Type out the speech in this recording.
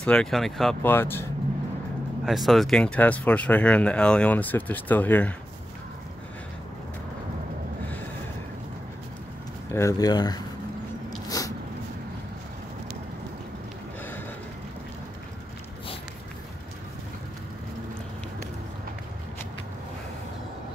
Tulare County Cop Watch. I saw this gang task force right here in the alley. I want to see if they're still here. There they are.